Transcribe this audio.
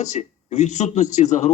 Відсутності загрози.